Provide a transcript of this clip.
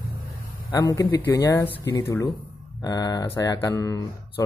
Mungkin videonya segini dulu. Saya akan.